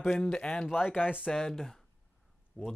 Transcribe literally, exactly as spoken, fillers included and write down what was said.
Happened, and like I said, we'll